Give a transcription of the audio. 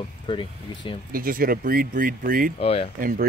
Pretty. You can see them. They're just gonna breed, breed, breed. Oh yeah. And breed.